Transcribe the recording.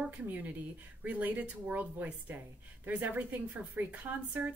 Community related to World Voice Day. There's everything from free concerts.